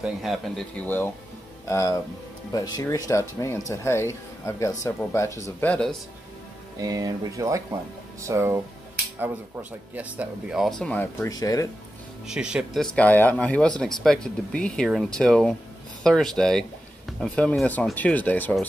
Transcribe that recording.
Thing happened, if you will. But she reached out to me and said, hey, I've got several batches of bettas, and would you like one? So I was, of course, like, yes, that would be awesome. I appreciate it. She shipped this guy out. Now, he wasn't expected to be here until Thursday. I'm filming this on Tuesday, so I was